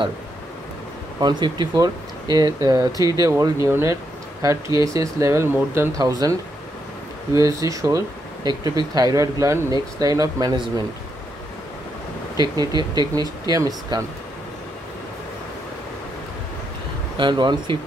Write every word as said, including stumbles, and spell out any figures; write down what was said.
One fifty-four, a uh, three-day-old neonate had T S H level more than thousand. U S G shows ectopic thyroid gland. Next line of management, technetium scan. And one fifty.